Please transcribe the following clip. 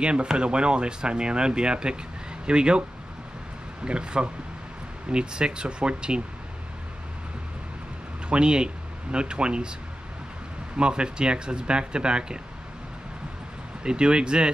Again, but for the win all this time, man, that would be epic. Here we go. We got a 4. We need 6 or 14. 28. No 20s. Come on, 50x. Let's back to back it. They do exist.